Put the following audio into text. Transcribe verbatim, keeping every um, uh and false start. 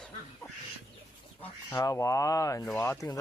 ஆ வா, இந்த வாத்துங்க.